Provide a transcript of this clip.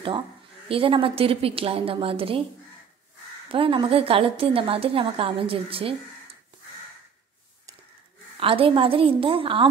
இதை நம்ம திருப்பிக்கலாம் இந்த மாதிரி. இப்போ நமக்கு கழுத்து இந்த மாதிரி நமக்கு அமைஞ்சிருச்சு. அதே மாதிரி இந்த ஆம்.